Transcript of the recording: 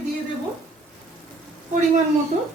দিয়ে দেব পরিমাণ মতো।